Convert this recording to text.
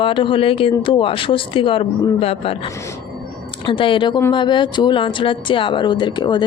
হলে কিন্তু অস্বস্তিকর ব্যাপার। তাই এরকমভাবে চুল আঁচড়াচ্ছি, আবার ওদের।